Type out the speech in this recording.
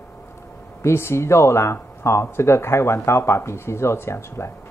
鼻息肉啦，这个开完刀把鼻息肉夹出来。